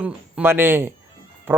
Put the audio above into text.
Mani.